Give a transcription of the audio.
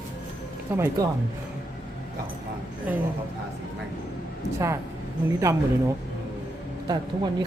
สมัยก่อน เก่ามาก เออ เขาทาสีใหม่ ใช่ตรงนี้ดำหมดเลยเนอะแต่ทุกวันนี้